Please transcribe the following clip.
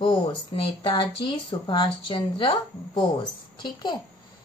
बोस, नेताजी सुभाष चंद्र बोस, ठीक है।